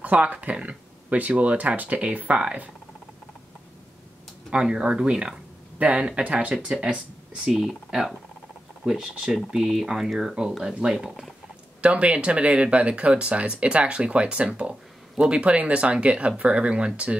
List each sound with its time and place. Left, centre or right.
0.0 s speech: centre
4.5 s speech: centre